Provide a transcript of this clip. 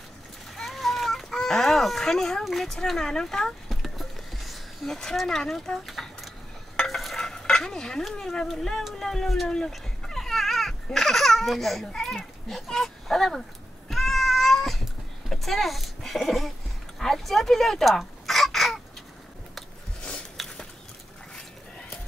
औ खाने हौ, नेछ्रन हालौँ त, नेछ्रन हालौँ त। खाने हानौ मेरो बाबु, ल ल ल ल ल ल ल ल ल। ओ बाबु, छोरा, हात चोपी ल्याउ त।